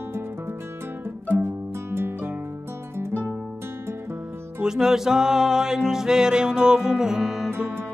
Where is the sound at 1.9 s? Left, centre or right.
Right.